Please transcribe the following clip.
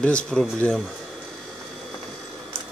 Без проблем.